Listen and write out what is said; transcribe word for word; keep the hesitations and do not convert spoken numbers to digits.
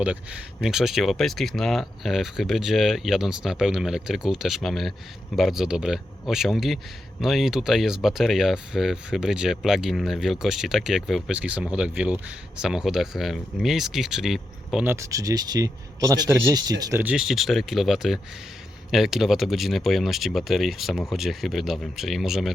W większości europejskich na, e, w hybrydzie, jadąc na pełnym elektryku, też mamy bardzo dobre osiągi. No i tutaj jest bateria w, w hybrydzie plug-in wielkości takiej jak w europejskich samochodach, w wielu samochodach e, miejskich, czyli ponad trzydzieści, ponad czterdzieści, czterdzieści cztery kilowatogodziny, kilowatogodziny pojemności baterii w samochodzie hybrydowym, czyli możemy